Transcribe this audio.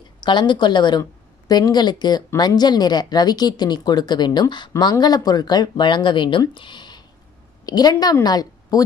கலந்து கொள்ள வரும் பெண்களுக்கு மஞ்சள் நிற ரவிக்கை துணி கொடுக்க வேண்டும். மங்கள பொருட்கள் வழங்க வேண்டும். இரண்டாம் நாள்.